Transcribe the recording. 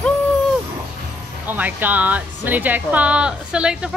Oh my god, mini jackpot. Select the